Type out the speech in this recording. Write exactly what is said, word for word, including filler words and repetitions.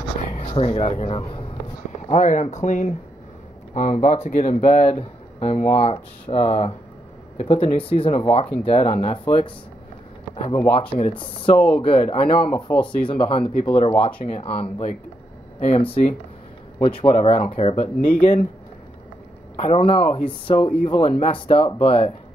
We're gonna get out of here now. All right, I'm clean. I'm about to get in bed and watch. Uh, they put the new season of Walking Dead on Netflix. I've been watching it. It's so good. I know I'm a full season behind the people that are watching it on like A M C, which whatever, I don't care. But Negan, I don't know. He's so evil and messed up, but